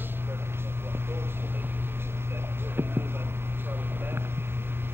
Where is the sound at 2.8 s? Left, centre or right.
Right.